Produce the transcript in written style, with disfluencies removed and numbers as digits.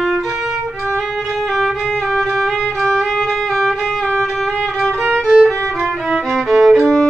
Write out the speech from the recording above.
(no speech)